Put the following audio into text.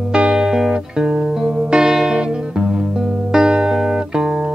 (no speech)